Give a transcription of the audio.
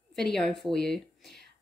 video for you.